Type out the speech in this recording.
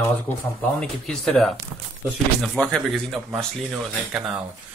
Dat was ik ook van plan. Ik heb gisteren, zoals jullie in de vlog hebben gezien op Marcelino zijn kanaal,